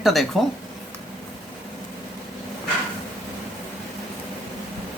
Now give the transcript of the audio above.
দেখো।